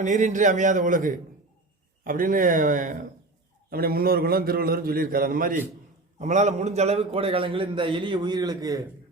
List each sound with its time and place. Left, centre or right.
0.0 s a man's voice: right; by 8.8 s centre